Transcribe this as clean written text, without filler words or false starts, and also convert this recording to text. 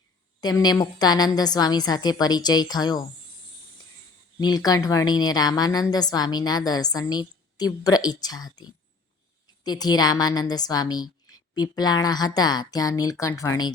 તેમને મુક્તાનંદ સ્વામી સાથે પરિચય થયો. નીલકંઠ વર્ણીને રામાનંદ સ્વામીના દર્શનની તીવ્ર ઈચ્છા હતી. તેથી રામાનંદ સ્વામી પીપલાણા હતા ત્યાં નીલકંઠ વર્ણી.